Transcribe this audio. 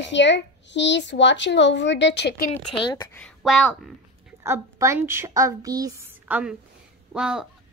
Here, he's watching over the chicken tank while a bunch of these, while